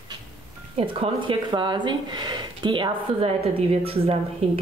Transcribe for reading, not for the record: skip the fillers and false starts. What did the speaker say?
Jetzt kommt hier quasi die erste Seite, die wir zusammen häkeln.